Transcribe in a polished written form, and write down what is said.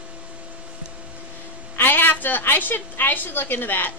I should look into that.